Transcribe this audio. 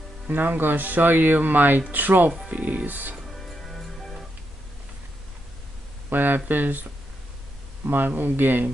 And I'm gonna show you my trophies when I finish my own game.